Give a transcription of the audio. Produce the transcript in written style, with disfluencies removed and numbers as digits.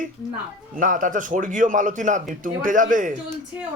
না। না, তাছাড়া স্বর্গীয় মালতী নাথ তো উঠে যাবে। চলছে।